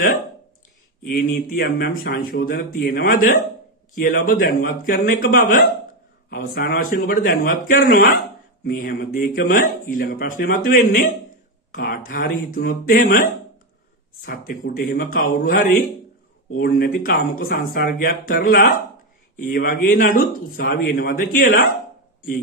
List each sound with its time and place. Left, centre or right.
1.3 s speech: left